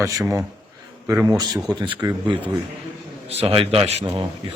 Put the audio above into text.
Бачимо переможців Хотинської битви Сагайдачного і